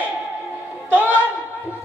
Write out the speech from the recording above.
तुम।